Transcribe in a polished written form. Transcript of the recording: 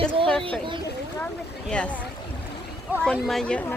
Just perfect. Yes. คนมาเยอะนะ